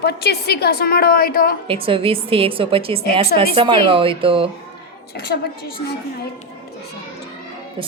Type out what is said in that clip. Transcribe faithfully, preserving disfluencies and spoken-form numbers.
પચીસ સિક્કા સમાડવા હોય તો? એકસો વીસથી એકસો પચીસની આસપાસ સમાડવા હોય તો? એકસો પચીસ. તો.